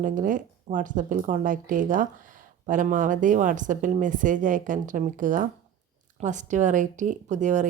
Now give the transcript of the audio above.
ഉണ്ടെങ്കിൽ വാട്സപ്പിൽ കോൺടാക്റ്റ് ചെയ്യുക. പരമാവധി വാട്സപ്പിൽ മെസ്സേജ് അയക്കാൻ ശ്രമിക്കുക. ഫസ്റ്റ് വെറൈറ്റി പുതിയ വെറൈറ്റി.